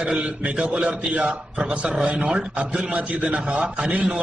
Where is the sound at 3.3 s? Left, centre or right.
Right.